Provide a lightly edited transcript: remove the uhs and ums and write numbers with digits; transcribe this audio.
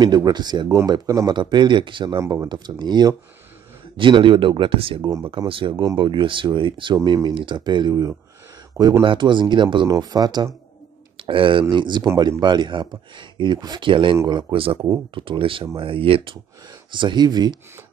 Deogratias Yagomba. Epukana na matapeli, hakikisha namba unatafuta ni hiyo. Jina liwe Deogratias Yagomba. Kama sio Yagomba ujue sio mimi, ni tapeli huyo. Kwa hiyo kuna hatua zingine ambazo naofuata, zipo mbalimbali hapa ili kufikia lengo la kuweza kutotolesha mayai yetu. Sasa hivi.